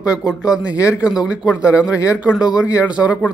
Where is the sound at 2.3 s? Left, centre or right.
Centre.